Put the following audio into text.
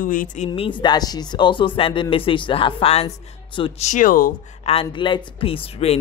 It means that she's also sending message to her fans to chill and let peace reign.